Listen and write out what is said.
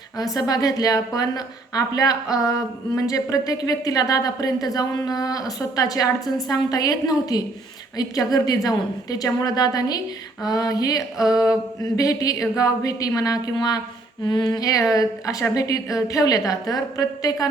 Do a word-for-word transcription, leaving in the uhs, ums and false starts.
सभा घेतल्या, पण आपल्या म्हणजे प्रत्येक व्यक्तीला दादापर्यंत जाऊन स्वतःची अडचण सांगता येत नव्हती इतक्या गर्दीत जाऊन. त्याच्यामुळं दादानी ही भेटी, गाव भेटी म्हणा किंवा हे अशा भेटी ठेवल्या. तर प्रत्येकानं.